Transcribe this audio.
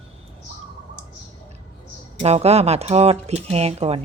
เราก็มาทอดพริกแห้งก่อน